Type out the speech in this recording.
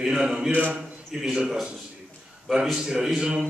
Регионального мира и безопасности, борьбы с терроризмом.